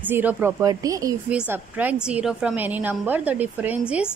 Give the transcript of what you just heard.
Zero property. If we subtract 0 from any number, the difference is